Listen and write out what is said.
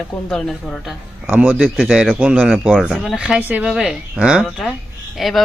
কোন ধরনের পরোটা? আমিও দেখতে চাই এটা কোন ধরনের পরোটা। মানে খাইছে এভাবে? হ্যাঁ? পরোটা এভাবে।